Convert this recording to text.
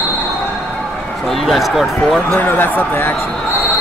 So you guys scored 4? No, that's not the action.